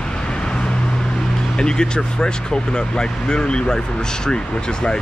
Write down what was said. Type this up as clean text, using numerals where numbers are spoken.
And you get your fresh coconut literally right from the street, which is